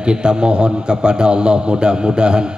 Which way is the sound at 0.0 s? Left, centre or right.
Right.